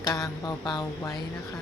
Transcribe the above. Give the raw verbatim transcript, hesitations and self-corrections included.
กลางเบาๆไว้นะคะ